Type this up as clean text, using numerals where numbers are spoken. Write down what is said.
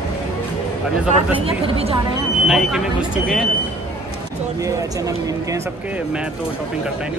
अब ये ज़बरदस्ती फिर भी जा रहे हैं, नाइकी में घुस चुके हैं। ये H&M इनके हैं सबके, मैं तो शॉपिंग करता ही नहीं।